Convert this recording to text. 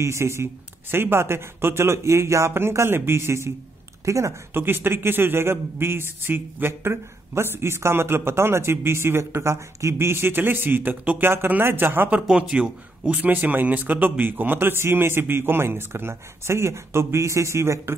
से सी, सही बात है। तो चलो ए यहां पर निकाल लें बी से सी, ठीक है ना। तो किस तरीके से हो जाएगा B C vector, बस इसका मतलब पता होना चाहिए B C vector का कि बी से चले सी तक, तो क्या करना है, जहां पर पहुंचे हो उसमें से माइनस कर दो बी को, मतलब सी में से बी को माइनस करना है, सही है। तो बी से सी वेक्टर।